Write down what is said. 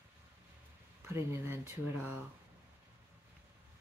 Putting an end to it all.